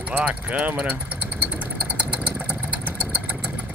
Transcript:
Lá a câmera.